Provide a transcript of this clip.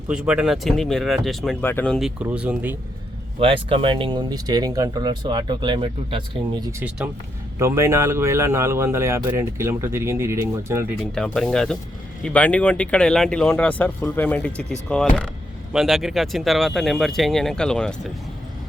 Push button వచ్చింది, mirror adjustment button ఉంది, cruise ఉంది, వాయిస్ కమాండింగ్ ఉంది, steering controllers, auto climate, touch screen music system. 94,452 kilometer తిరిగింది. Reading original, reading tampering కాదు. ఈ బండి కొంటే ఇక్కడ ఎలాంటి లోన్ రాదు sir, full payment ఇచ్చి తీసుకోవాలి. మన దగ్గరికి వచ్చిన తర్వాత నెంబర్ చేంజ్ అయినాక లోన్ వస్తుంది.